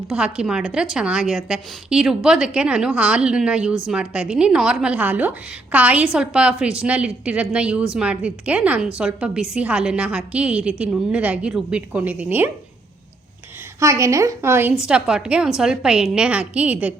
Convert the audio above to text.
ಹಾಕಿ ಮಾಡಿದ್ರೆ ಚೆನ್ನಾಗಿರುತ್ತೆ. ಈ ರುಬ್ಬೋದಕ್ಕೆ ನಾನು ಹಾಲನ್ನು ಯೂಸ್ ಮಾಡ್ತಾಯಿದ್ದೀನಿ, ನಾರ್ಮಲ್ ಹಾಲು. ಕಾಯಿ ಸ್ವಲ್ಪ ಫ್ರಿಜ್ನಲ್ಲಿ ಇಟ್ಟಿರೋದನ್ನ ಯೂಸ್ ಮಾಡಿದ್ದಕ್ಕೆ ನಾನು ಸ್ವಲ್ಪ ಬಿಸಿ ಹಾಲನ್ನು ಹಾಕಿ ಈ ರೀತಿ ನುಣ್ಣದಾಗಿ ರುಬ್ಬಿಟ್ಕೊಂಡಿದ್ದೀನಿ. ಹಾಗೆಯೇ ಇನ್ಸ್ಟಾಪಾಟ್ಗೆ ಒಂದು ಸ್ವಲ್ಪ ಎಣ್ಣೆ ಹಾಕಿ ಇದಕ್ಕೆ.